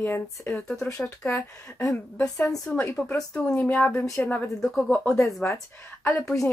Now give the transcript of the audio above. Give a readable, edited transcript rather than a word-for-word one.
Więc to troszeczkę bez sensu, no i po prostu nie miałabym się nawet do kogo odezwać, ale później